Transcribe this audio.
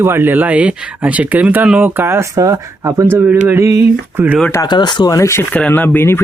वाढलेला आहे. आणि शेतकरी मित्रांनो, काय असतं, आपण जर वेळोवेळी व्हिडिओ टाकत असतो, अनेक शेतकऱ्यांना बेनिफिट.